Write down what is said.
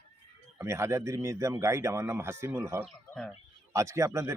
আমি Hazarduari museum guide, আমার নাম হাসিমুল হক। হ্যাঁ। আজকে আপনাদের